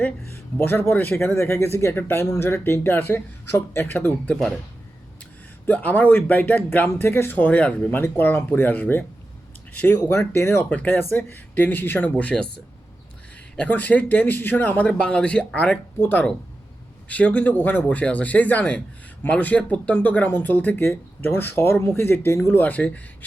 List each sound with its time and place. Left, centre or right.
0.6 s speech: left
5.6 s speech: left
10.1 s speech: left
12.1 s speech: centre
13.6 s speech: left
14.8 s speech: centre
16.0 s speech: left
22.5 s speech: left